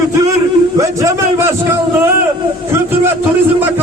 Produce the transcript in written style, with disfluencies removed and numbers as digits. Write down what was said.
Kültür ve Cemevi Başkanlığı, Kültür ve Turizm Bakanlığı.